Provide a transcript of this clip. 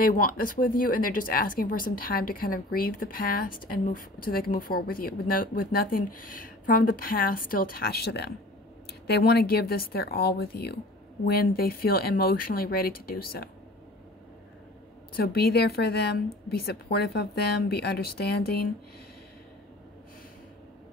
They want this with you, and they're just asking for some time to kind of grieve the past and move so they can move forward with you, with nothing from the past still attached to them. They want to give this their all with you when they feel emotionally ready to do so. So be there for them, be supportive of them, be understanding.